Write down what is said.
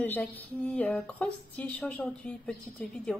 Jackie Cross Stitch. Aujourd'hui, petite vidéo.